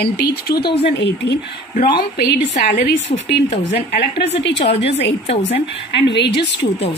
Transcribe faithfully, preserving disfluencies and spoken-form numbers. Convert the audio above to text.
Twentieth two thousand eighteen, Ram paid salaries fifteen thousand, electricity charges eight thousand and wages two thousand.